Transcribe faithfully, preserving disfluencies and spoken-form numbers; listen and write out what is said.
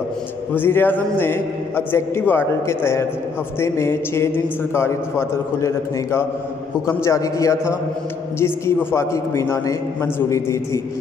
वज़ीर आज़म ने executive order के तहत हफ्ते में छः दिन सरकारी दफातर खुले रखने का हुक्म जारी किया था, जिसकी वफाकी कबीना ने मंजूरी दी थी।